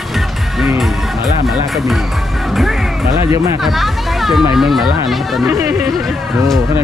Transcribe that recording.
นี่หมาล่าหมาล่าก็มี หมาล่าเยอะมากครับเชียงใหม่เมืองหมาล่านะครับตอนนี้ โอ้ข้างใน